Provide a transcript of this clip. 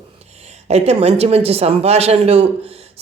అయితే మంచి మంచి సంభాషణలు,